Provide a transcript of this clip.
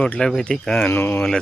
చోట్ల వెతికాను.